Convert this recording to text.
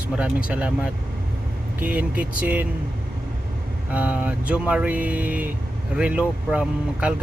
Maraming salamat. Kiin Kitchen, Jomari Relo from Calgary.